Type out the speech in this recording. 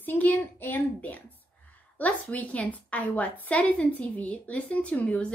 Singing and dance. Last weekend, I watched series on TV, listened to music.